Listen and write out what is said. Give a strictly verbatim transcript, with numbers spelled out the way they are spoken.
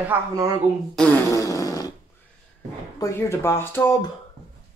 Half an hour going. But here's the bathtub.